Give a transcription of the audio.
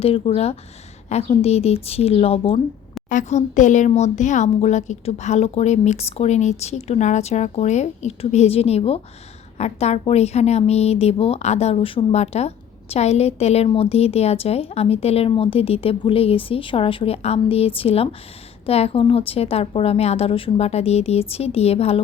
গুঁড়া, এখন দিয়ে দিচ্ছি লবণ। এখন তেলের মধ্যে আমগুলাকে একটু ভালো করে মিক্স করে নিচ্ছি, একটু নাড়াচাড়া করে একটু ভেজে নেব। আর তারপর এখানে আমি দেব আদা রসুন বাটা। চাইলে তেলের মধ্যেই দেয়া যায়, আমি তেলের মধ্যে দিতে ভুলে গেছি, সরাসরি আম দিয়েছিলাম। তো এখন হচ্ছে তারপর আমি আদা রসুন বাটা দিয়ে দিয়েছি, দিয়ে ভালো।